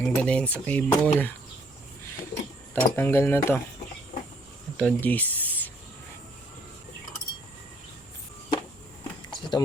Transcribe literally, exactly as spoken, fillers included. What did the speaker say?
Tanggalin sa cable. Tatanggal na to. Ito, G's. Ito.